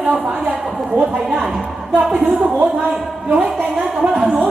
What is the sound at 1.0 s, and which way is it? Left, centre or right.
Speech, centre.